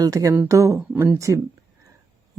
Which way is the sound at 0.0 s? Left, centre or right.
Right.